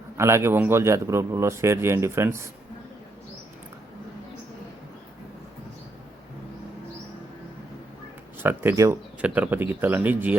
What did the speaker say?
అలాగే ఒంగోలు జాతి గ్రూపులో షేర్ చేయండి ఫ్రెండ్స్. సత్యదేవ్ ఛత్రపతి గిత్తలండి.